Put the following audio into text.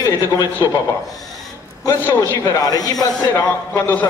Vede come il suo papà. Questo vociferare gli passerà quando sarà.